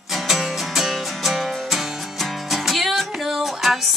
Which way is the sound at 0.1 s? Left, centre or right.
Centre.